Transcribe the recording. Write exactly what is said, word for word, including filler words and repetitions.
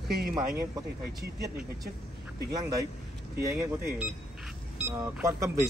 Khi mà anh em có thể thấy chi tiết những cái chiếc tính năng đấy thì anh em có thể uh, quan tâm về.